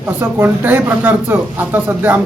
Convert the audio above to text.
असं कोणत्याही प्रकारचं आता सध्या.